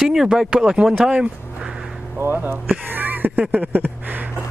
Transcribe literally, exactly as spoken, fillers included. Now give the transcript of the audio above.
Seen your bike, but like one time. Oh, I know.